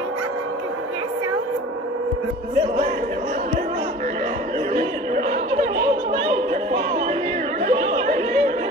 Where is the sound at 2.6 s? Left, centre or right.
Right.